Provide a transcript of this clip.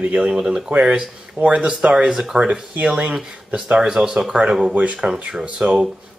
Be dealing with an Aquarius, or the Star is a card of healing. The Star is also a card of a wish come true. So